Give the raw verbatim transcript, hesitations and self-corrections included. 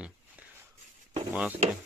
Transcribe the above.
Маски.